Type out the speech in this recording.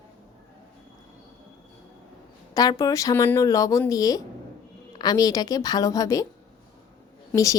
তারপর সামান্য লবণ দিয়ে আমি এটাকে ভালোভাবে মিশিয়ে।